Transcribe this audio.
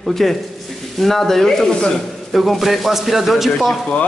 O quê? Nada, eu tô comprando. Eu comprei o aspirador de pó.